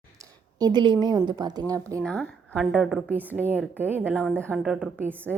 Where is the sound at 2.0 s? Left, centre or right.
Centre.